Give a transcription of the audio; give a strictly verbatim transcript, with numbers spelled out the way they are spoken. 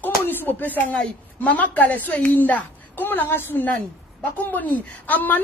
Kombo nini bopesa ngai? Mama Kaleso eyinda. Kombo na ngai su nani? Bakombo nini? Amana.